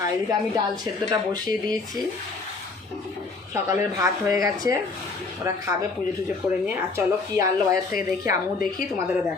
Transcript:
আর এদিকে আমি ডাল সেদ্ধটা বসিয়ে দিয়েছি, সকালের ভাত হয়ে গেছে, ওরা খাবে পুজো টুজো করে নিয়ে। আর চলো কি আনলো বাজার থেকে দেখি, আমিও দেখি, তোমাদেরও দেখ।